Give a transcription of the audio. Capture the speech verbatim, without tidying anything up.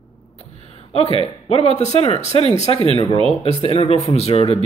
Okay, what about the center, setting second integral? It's the integral from zero to